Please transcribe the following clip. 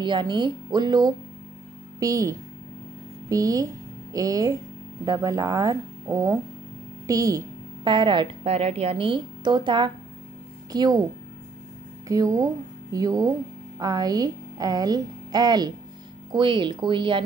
यानी उल्लू। P PARROT parrot, parrot यानी तोता। Q QUILL quill, quill यानी।